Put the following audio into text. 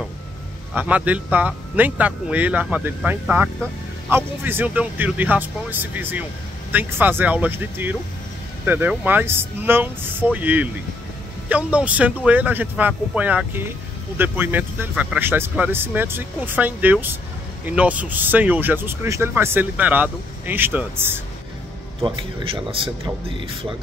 A arma dele nem tá com ele, a arma dele tá intacta. Algum vizinho deu um tiro de raspão, esse vizinho tem que fazer aulas de tiro, entendeu? Mas não foi ele. Então, não sendo ele, a gente vai acompanhar aqui o depoimento dele, vai prestar esclarecimentos e com fé em Deus, em nosso Senhor Jesus Cristo, ele vai ser liberado em instantes. Tô aqui hoje já na central de flagrante.